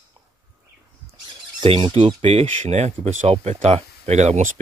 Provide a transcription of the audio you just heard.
Tem muito peixe, né? Aqui o pessoal tá pegando alguns